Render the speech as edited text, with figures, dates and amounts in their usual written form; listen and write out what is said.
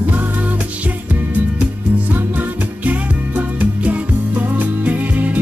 What a shame. Someone you can't forget.